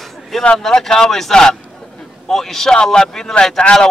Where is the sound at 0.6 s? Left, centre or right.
Centre.